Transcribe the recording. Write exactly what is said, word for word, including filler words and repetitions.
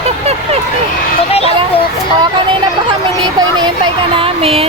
Okay lang po. Oh, kanina pa kami dito, iniintay ka namin.